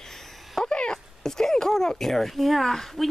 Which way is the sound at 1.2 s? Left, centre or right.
Centre.